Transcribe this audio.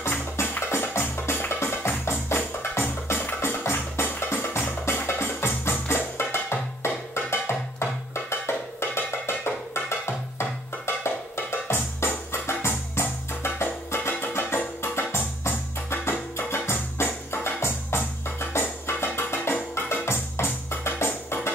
(no speech)